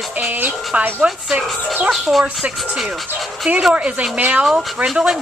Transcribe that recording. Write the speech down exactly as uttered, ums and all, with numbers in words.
A five one six four four six two. Theodore is a male brindle and